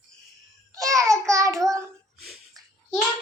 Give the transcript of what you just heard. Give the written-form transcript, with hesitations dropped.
ક્યારે કાઢવા?